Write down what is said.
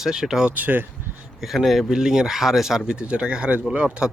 সেটা হচ্ছে এখানে বিল্ডিংয়ের হারেস, আরবিতে যেটাকে হারেস বলে, অর্থাৎ।